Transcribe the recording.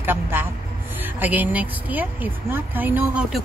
Come back again next year. If not, I know how to